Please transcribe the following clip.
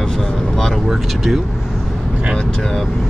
A lot of work to do, but.